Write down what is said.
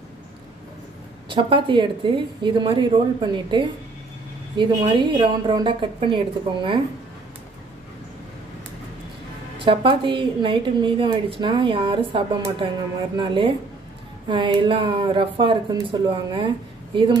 சப்பாத்தி எடுத்து இது மாதிரி ரோல் பண்ணிவிட்டு இது மாதிரி ரவுண்ட் ரவுண்டாக கட் பண்ணி எடுத்துக்கோங்க. சப்பாத்தி நைட்டு மீதம் ஆயிடுச்சுன்னா யாரும் சாப்பிட மாட்டாங்க, மறுநாள் எல்லாம் ரஃப்பாக இருக்குன்னு சொல்லுவாங்க. இது.